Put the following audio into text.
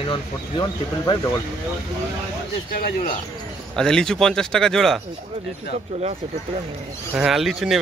914315544। 50 টাকা জোড়া। আচ্ছা, লিচু 50 টাকা জোড়া। লিচু সব চলে আসে। হ্যাঁ, লিচু নেবে।